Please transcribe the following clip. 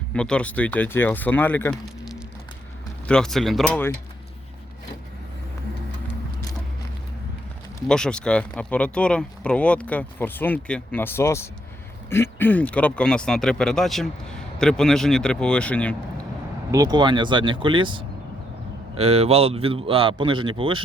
Мотор стоїть ITL Sonalika, трьохциліндровий. Бошевська апаратура, проводка, форсунки, насос. Коробка у нас на три передачі, три понижені, три повишені. Блокування задніх коліс, понижені, повишені.